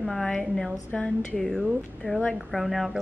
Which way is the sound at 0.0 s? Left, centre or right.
Centre.